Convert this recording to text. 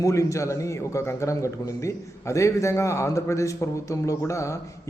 నిర్మూలించాలని ఒక కంకణం కట్టుకునింది. అదేవిధంగా ఆంధ్రప్రదేశ్ ప్రభుత్వంలో కూడా.